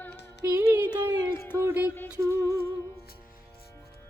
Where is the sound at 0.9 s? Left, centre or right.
Left.